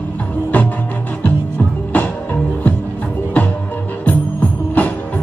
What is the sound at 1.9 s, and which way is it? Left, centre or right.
Music, left.